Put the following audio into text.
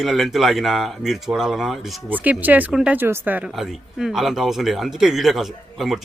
Length లాగినా మీరు చూడాలన్నా risk. Skip చేసుకుంటా చూస్తారు. అది అలాంటి అవసరం లేదు. అందుకే video calls promote.